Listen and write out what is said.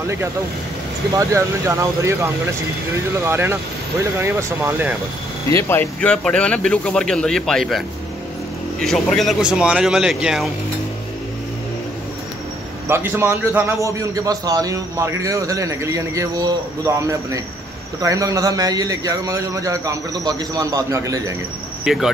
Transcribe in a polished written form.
लेके आता हूँ, उसके बाद जो है उन्होंने जाना उधर ही काम करना। सीट जो लगा रहे हैं ना वही लगानी है, बस सामान ले आए बस। ये पाइप जो है पड़े हुए हैं ना ब्लू कवर के अंदर, ये पाइप है, ये शॉपर के अंदर कुछ सामान है जो मैं लेके आया हूँ। बाकी सामान जो था ना वो अभी उनके पास था नहीं, मार्केट गए हुए थे लेने के लिए, यानी कि वो गोदाम में अपने, तो टाइम लगना था। मैं ये लेके आ गया, मैं चलो मैं जाकर काम करता हूँ, बाकी सामान बाद में आके ले जाएंगे। ये गाड़ी।